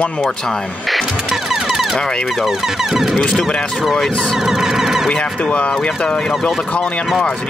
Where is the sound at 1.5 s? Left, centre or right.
Centre.